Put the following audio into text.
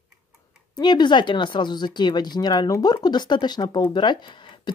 Не обязательно сразу затеивать генеральную уборку, достаточно поубирать.